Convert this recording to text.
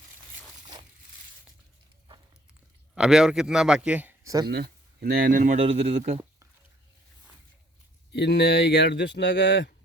अभी और कितना बाकी है सर? ಇನ್ನು ಏನೇನು ಮಾಡೋರಿದ್ರಿ ಇದಕ್ಕೆ? ಇನ್ನು ಈಗ 2 ದಿವ್ಸನಾಗ.